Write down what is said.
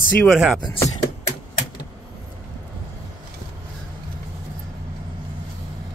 See what happens.